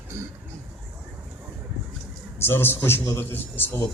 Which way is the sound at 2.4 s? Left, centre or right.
Left.